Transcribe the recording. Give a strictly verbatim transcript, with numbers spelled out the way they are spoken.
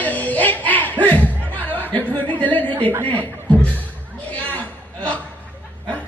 เอ๊ะเอ๊ะ เฮ้ย เดี๋ยวคืนนี้จะเล่นให้เด็ดแน่ เออ ฮะ